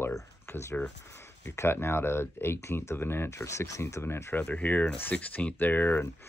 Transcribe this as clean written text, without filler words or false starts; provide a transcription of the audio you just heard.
Because you're cutting out a 18th of an inch or 16th of an inch rather here and a 16th there, and